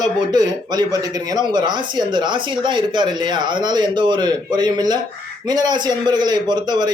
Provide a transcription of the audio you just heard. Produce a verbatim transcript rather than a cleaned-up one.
போட்டு வழிபட்டுக்கிறீங்க. ஏன்னா உங்க ராசி அந்த ராசியில் தான் இருக்கார் இல்லையா? அதனால எந்த ஒரு குறையும் இல்லை. மீனராசி அன்பர்களை பொறுத்தவரை.